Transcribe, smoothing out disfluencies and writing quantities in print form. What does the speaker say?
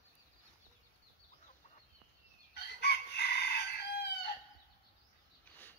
(no speech)